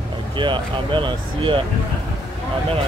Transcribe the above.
Aqui a melancia.